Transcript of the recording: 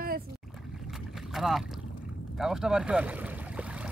কাগজটা বার কর।